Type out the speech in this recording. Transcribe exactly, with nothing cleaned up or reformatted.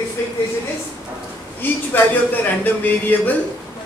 Expectation is each value of the random variable.